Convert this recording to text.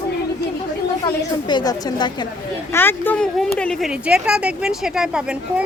সুন্দর সুন্দর কালেকশন পেয়ে যাচ্ছেন। দেখেন একদম হোম ডেলিভারি, যেটা দেখবেন সেটাই পাবেন। কম।